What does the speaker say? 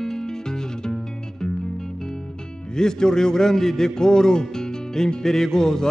Viste o Rio Grande de couro em perigoso.